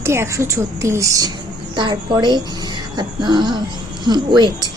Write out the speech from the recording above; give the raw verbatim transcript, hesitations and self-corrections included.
একশো ছত্রিশ। তারপরে ওয়েট।